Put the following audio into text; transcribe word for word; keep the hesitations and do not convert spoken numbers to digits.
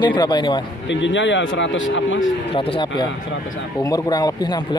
Ini berapa ini, Mas? Tingginya ya seratus up, Mas. seratus up ya. Ah, seratus up. Umur kurang lebih enam bulan.